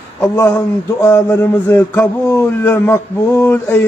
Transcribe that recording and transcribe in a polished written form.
Allah'ım dualarımızı kabul ve makbul eyle.